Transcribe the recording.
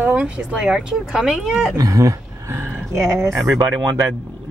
She's like, aren't you coming yet? Yes. Everybody want that.